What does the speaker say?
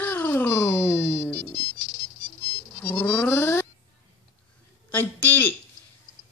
I did it.